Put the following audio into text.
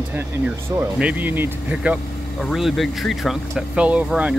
Content in your soil. Maybe you need to pick up a really big tree trunk that fell over on your